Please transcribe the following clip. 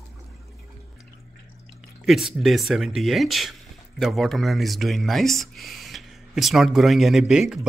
It's day 78. The watermelon is doing nice. It's not growing any big,